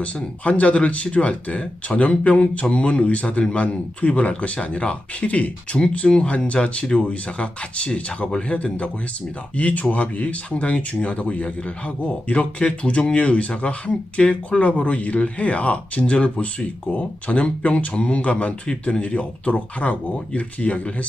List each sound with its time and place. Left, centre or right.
0.0 s speech: left